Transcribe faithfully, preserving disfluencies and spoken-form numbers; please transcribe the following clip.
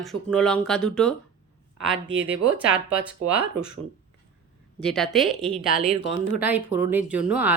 শুকনো লঙ্কা দুটো, আর দিয়ে দেব চার পাঁচ কোয়া রসুন, যেটাতে এই ডালের গন্ধটা এই ফোড়নের জন্য।